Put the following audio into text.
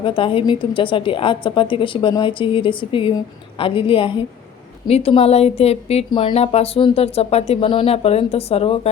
आहे. मी तुमच्यासाठी आज चपाती कशी बनवायची ही रेसिपी घेऊन आलेली आहे. मी तुम्हाला इथे पीठ मळण्यापासून तर चपाती बनवण्यापर्यंत सर्व काही.